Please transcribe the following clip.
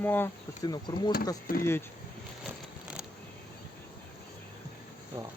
Постійно кормушка стоїть. Так.